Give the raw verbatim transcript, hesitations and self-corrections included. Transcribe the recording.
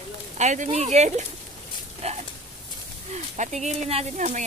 Ayaw tumigil. Patigilin natin mamaya.